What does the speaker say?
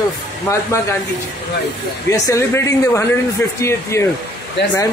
Of Mahatma Gandhi. Right. We are celebrating the 150th year. That's